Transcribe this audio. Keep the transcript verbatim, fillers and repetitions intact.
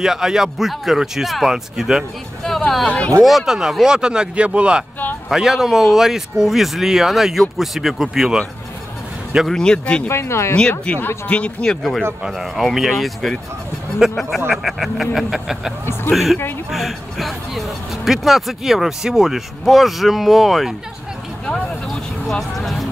Я, а я бык, короче, испанский, да? Вот она, вот она где была. А я думал, Лариску увезли, она юбку себе купила. Я говорю, нет денег. нет Двойная, да? денег, денег нет, говорю. Она, а у меня есть, говорит. И сколько такая юбка? пятнадцать евро. пятнадцать евро всего лишь. Боже мой. Да, это очень классно.